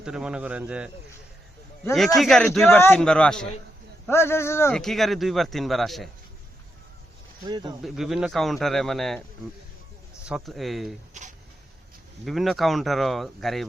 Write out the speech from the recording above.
ভিতরে মনে করেন যে একই গাড়ি দুইবার তিনবারও আসে, একই গাড়ি দুইবার তিনবার আসে। বিভিন্ন কাউন্টারে, মানে বিভিন্ন কাউন্টারও গাড়ি।